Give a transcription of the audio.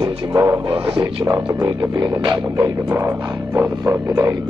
Your mama, bitching off the rhythm, feeling like I'm David Mark. Motherfucker, they.